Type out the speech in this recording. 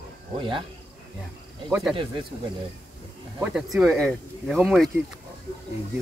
Oh ya. Yeah. Kodwa zethu ke leyo. Kodwa kuthiwe le homework.